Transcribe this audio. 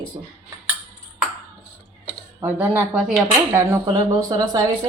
હળદર નાખવાથી આપણો દાળનો કલર બહુ સરસ આવે છે.